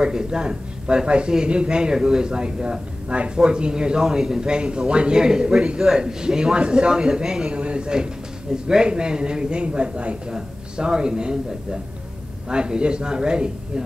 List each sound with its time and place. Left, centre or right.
0.0 s a man's voice: centre